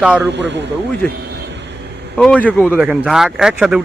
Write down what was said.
টাওয়ারের উপরে কবুতর, ওই যে কবুতর দেখেন, ঝাঁক একসাথে।